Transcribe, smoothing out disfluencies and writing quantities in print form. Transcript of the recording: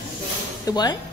The what?